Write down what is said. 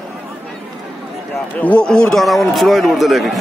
U urdi, ana uni chiroyli urdi lekin.